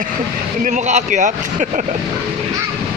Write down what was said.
Hindi makaakyat.